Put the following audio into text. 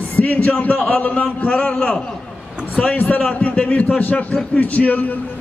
Sincan'da alınan kararla Sayın Selahattin Demirtaş'a 43 yıl,